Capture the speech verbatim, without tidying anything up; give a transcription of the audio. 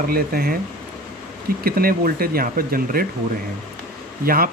कर लेते हैं कि कितने वोल्टेज यहाँ पे जनरेट हो रहे हैं। यहाँ।